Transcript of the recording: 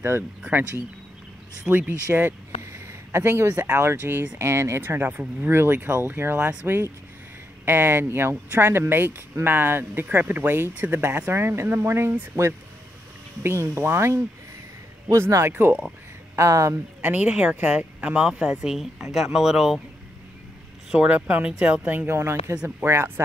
The crunchy, sleepy shit. I think it was the allergies, and it turned off really cold here last week. And, you know, trying to make my decrepit way to the bathroom in the mornings with being blind was not cool. I need a haircut. I'm all fuzzy. I got my little sort of ponytail thing going on because we're outside.